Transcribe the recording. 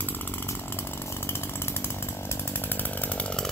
(no speech)